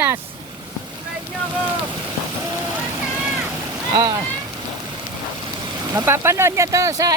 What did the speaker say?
Ah. Mapapanood niyo to sa